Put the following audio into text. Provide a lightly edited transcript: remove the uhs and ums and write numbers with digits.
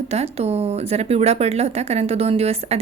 होता तो जरा पिवळा पडला होता, कारण तो 2 दिवस आधी.